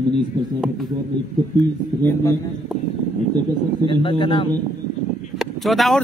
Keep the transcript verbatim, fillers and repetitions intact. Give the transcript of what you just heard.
मनीष प्रसाद के स्कोर में इकतीस रन। गेंदबाज का नाम। चौथा और।